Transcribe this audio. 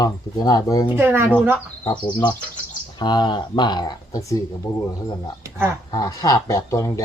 องพิจารณาเบิ่ง พิจารณาดูเนาะ ครับผมเนาะ หามาจังซี่ก็บ่รู้คือกันล่ะ ค่ะ 558 ตัวแด